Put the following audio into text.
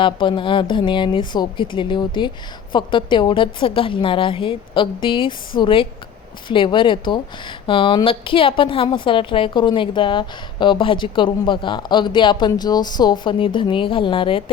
आपण धने आणि सोप घेतलेली होती, फक्त तेवढंच घालणार आहे. अगदी सुरेख फ्लेवर येतो. नक्की आपण हा मसाला ट्राय करून एकदा भाजी करून बघा. अगदी आपण जो सोफ आणि धने घालणार आहे.